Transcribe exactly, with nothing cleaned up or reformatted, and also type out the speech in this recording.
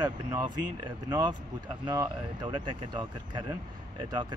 Bi navîn bi nav got evna dewleteke dagirkerin. Dagir.